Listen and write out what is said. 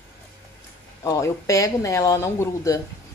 Ó, eu pego nela, ela não gruda.